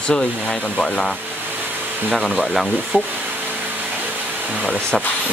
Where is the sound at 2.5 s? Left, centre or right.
Centre.